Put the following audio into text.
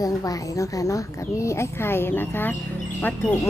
รื่องไหวเนาะค่ะเนาะก็มีไอ้ไข่นะคะ วัตถุ